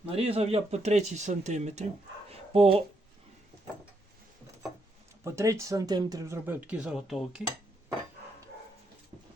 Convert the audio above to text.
Нарізав я по 30 см. По 30 см зробив такі заготовки.